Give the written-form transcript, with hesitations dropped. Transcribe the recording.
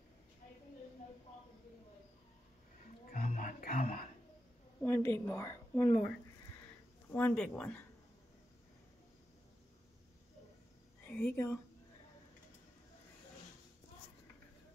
Come on, come on. One big more. One more. One big one. There you go.